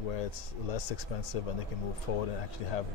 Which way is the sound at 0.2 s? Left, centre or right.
Left.